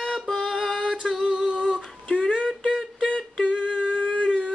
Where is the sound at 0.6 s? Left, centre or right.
Left.